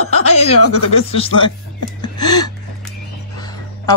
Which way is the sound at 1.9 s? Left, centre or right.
Centre.